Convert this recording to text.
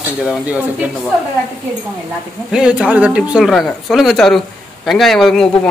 செஞ்சதை வந்து இவ செஞ்சுன்னு. ஏய் சாரு தான் டிப்ஸ் சொல்கிறாங்க. சொல்லுங்கள் சாரு. வெங்காயம் வதக்கும் உப்பு.